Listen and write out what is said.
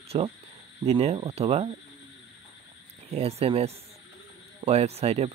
দিনে অথবা SMS ওয়েবসাইটে।